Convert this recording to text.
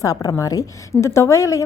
சாப்பிட்ற மாதிரி. இந்த துவையலையும்.